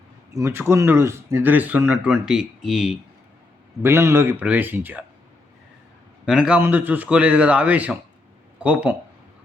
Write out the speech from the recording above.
ముచుకుందుడు నిద్రిస్తున్నటువంటి ఈ బిలంలోకి ప్రవేశించాడు. వెనక ముందు చూసుకోలేదు కదా, ఆవేశం, కోపం.